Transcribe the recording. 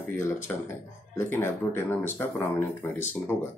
भी ये लक्षण है, लेकिन एब्रोटेनम इसका प्रोमिनेंट मेडिसिन होगा।